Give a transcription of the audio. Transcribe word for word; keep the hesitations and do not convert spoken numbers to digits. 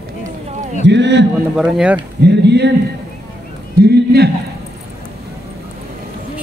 Уонна баран иһэр. Эргийэн түһүннэ.